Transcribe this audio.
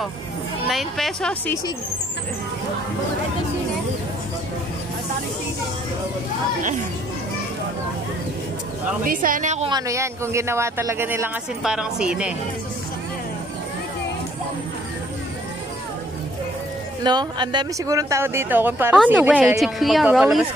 9 pesos, sisig. Hindi sana kung ano yan, kung ginawa talaga nilang asin parang sine. No? Ang dami sigurong tao dito kung parang sine On the way to siya, yung Kuya Rolly's.